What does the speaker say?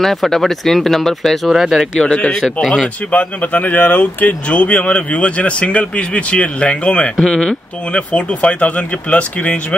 है। फटाफट स्क्रीन पे नंबर फ्लैश हो रहा है, डायरेक्टली ऑर्डर कर सकते हैं। बहुत अच्छी बात मैं बताने जा रहा हूँ कि जो भी हमारे व्यूअर्स जिन्हें सिंगल पीस भी चाहिए लहंगों में, तो उन्हें 4,000 to 5,000 के प्लस की रेंज में।